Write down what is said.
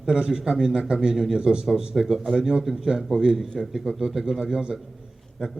Teraz już kamień na kamieniu nie został z tego, ale nie o tym chciałem powiedzieć, chciałem tylko do tego nawiązać. Jako